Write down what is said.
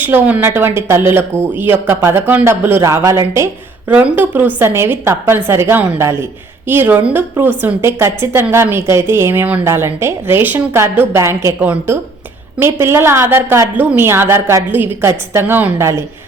లో ఉన్నటువంటి తల్లులకు ఈ యొక్క పథకం డబ్బులు రావాలంటే రెండు ప్రూఫ్స్ అనేవి తప్పనిసరిగా ఉండాలి. ఈ రెండు ప్రూఫ్స్ ఉంటే ఖచ్చితంగా మీకైతే ఏమేమి ఉండాలంటే ration card, bank account, మీ పిల్లల ఆధార్ కార్డులు, మీ ఆధార్ కార్డులు ఇవి ఖచ్చితంగా ఉండాలి.